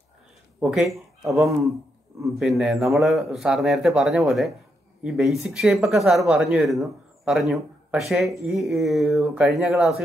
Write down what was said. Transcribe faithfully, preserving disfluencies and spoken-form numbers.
Okay, അപ്പം പിന്നെ നമ്മൾ സാർ നേരത്തെ പറഞ്ഞ പോലെ ഈ ബേസിക് ഷേപ്പൊക്കെ സാറ് പറഞ്ഞു വരുന്നു പറഞ്ഞു. പക്ഷേ ഈ കഴിഞ്ഞ ക്ലാസ്.